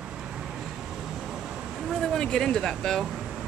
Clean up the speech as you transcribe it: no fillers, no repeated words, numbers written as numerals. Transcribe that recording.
I don't really want to get into that though.